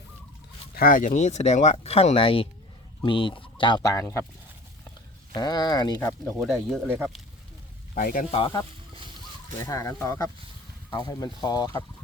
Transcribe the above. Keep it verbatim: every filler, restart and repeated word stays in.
ถ้าอย่างนี้แสดงว่าข้างใน มีเจ้าตาลครับ อ่านี่ครับโอ้โหได้เยอะเลยครับ ไปกันต่อครับ ไปหากันต่อครับ เอาให้มันพอครับ